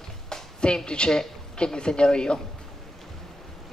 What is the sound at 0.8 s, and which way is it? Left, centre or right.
A man's voice, left.